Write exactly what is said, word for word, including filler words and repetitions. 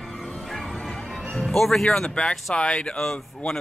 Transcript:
Over here on the backside of one of